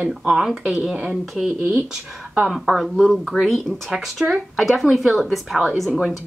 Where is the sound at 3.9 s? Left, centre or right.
Centre.